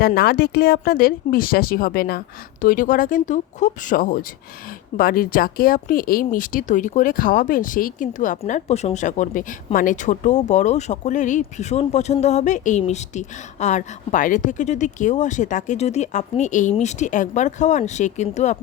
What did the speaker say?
না দেখলে আপনাদের বিশ্বাসই হবে না। তৈরি করা কিন্তু খুব সহজ। বাড়ির যাকে আপনি এই মিষ্টি তৈরি করে খাওয়াবেন সেই কিন্তু আপনার প্রশংসা করবে। মানে ছোট বড় সকলেরই ভীষণ পছন্দ হবে এই মিষ্টি। আর বাইরে থেকে যদি কেউ আসে, তাকে যদি আপনি এই মিষ্টি একবার খাওয়ান, সে কিন্তু।